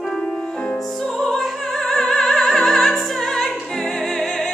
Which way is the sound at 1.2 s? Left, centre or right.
Centre.